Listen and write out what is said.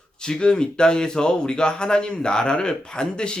지금 이 땅에서 우리가 하나님 나라를 반드시